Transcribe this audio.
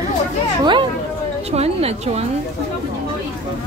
Chuan, chuan na chuan.